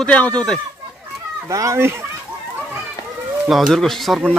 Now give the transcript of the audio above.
उतै आउँछ उतै। दामी। ल हजुरको सरको।